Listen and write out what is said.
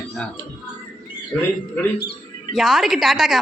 Ready ready. யாருக்கு tata?